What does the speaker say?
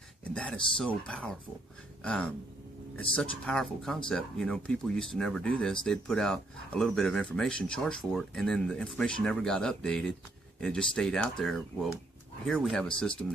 And that is so powerful. It's such a powerful concept. You know, people used to never do this. They'd put out a little bit of information, charge for it, and then the information never got updated, and it just stayed out there. Well, here we have a system.